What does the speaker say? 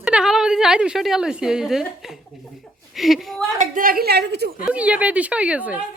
না, হালা দিছে, আঁই 200 টিয়া লইছি, এই যে। ইয়ে বেদিশ হয়ে গেছে।